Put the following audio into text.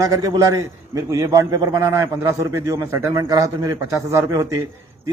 करके बुला रहे, मेरे को ये बॉन्ड पेपर बनाना है, 1500 रुपये दियो, मैं सेटलमेंट करा तो मेरे 50,000 रुपये होते।